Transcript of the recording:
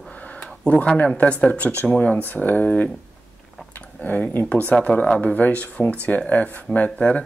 Uruchamiam tester, przytrzymując impulsator, aby wejść w funkcję F-meter.